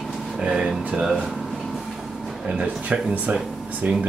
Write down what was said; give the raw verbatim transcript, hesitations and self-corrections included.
and, uh, and has checked inside, saying that.